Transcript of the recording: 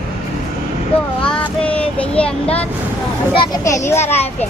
તો હવે આપણે જઈએ અંદર. અંદર પહેલી વાર આવ્યા.